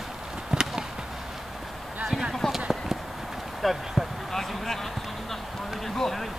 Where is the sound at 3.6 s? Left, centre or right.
Centre.